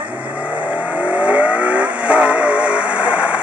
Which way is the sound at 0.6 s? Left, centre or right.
Centre.